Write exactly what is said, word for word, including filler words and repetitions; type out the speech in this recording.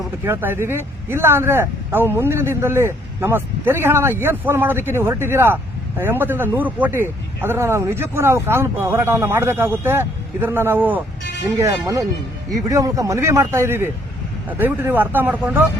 ಹೇಳ್ಬಿಟ್ಟು ಕೇಳ್ತಾ ಇದ್ದೀವಿ. ಇಲ್ಲ ಅಂದ್ರೆ ನಾವು ಮುಂದಿನ ದಿನದಲ್ಲಿ ನಮ್ಮ ತೆರಿಗೆ ಹಣನ ಏನ್ ಪೋಲ್ ಮಾಡೋದಕ್ಕೆ ನೀವು ಹೊರಟಿದ್ದೀರಾ, ಎಂಬತ್ತರಿಂದ ನೂರು ಕೋಟಿ, ಅದನ್ನ ನಾವು ನಿಜಕ್ಕೂ ನಾವು ಕಾನೂನು ಹೋರಾಟವನ್ನ ಮಾಡಬೇಕಾಗುತ್ತೆ. ಇದನ್ನ ನಾವು ನಿಮಗೆ ಮನ ಈ ವಿಡಿಯೋ ಮೂಲಕ ಮನವಿ ಮಾಡ್ತಾ ಇದ್ದೀವಿ. ದಯವಿಟ್ಟು ನೀವು ಅರ್ಥ ಮಾಡಿಕೊಂಡು.